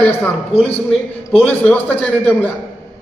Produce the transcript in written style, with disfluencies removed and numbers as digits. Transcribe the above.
చేస్తున్నారు. పోలీసుల్ని, పోలీస్ వ్యవస్థ చేయటం లే.